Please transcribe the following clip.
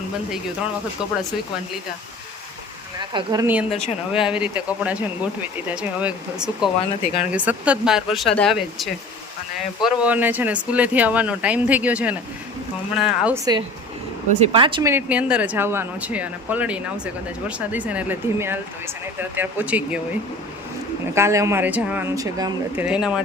બંધ થઈ ગયો. ત્રણ વખત કપડાં સૂકવાને લીધા અને આખા ઘરની અંદર છે ને હવે આવી રીતે કપડાં છે ને ગોઠવી દીધા છે. હવે સુકવવા નથી, કારણ કે સતત બહાર વરસાદ આવે જ છે. અને પર્વને છે ને સ્કૂલેથી આવવાનો ટાઈમ થઈ ગયો છે ને, તો હમણાં આવશે, પછી 5 મિનિટની અંદર જ આવવાનો છે અને પલળીને આવશે કદાચ. વરસાદ હશે ને એટલે ધીમે હાલતો હશે, નહીં તો અત્યારે પહોંચી ગયો હોય. અને કાલે અમારે જવાનું છે ગામડે, અત્યારે એના માટે.